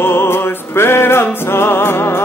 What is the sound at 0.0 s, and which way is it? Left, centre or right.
Music, left.